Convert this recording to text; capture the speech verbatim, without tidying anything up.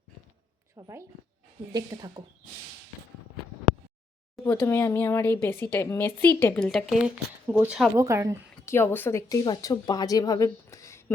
সবাই দেখতে থাকো। প্রথমে আমি আমার এই বেশি মেসি টেবিলটাকে গোছাবো, কারণ কি অবস্থা দেখতেই পাচ্ছ, বাজেভাবে।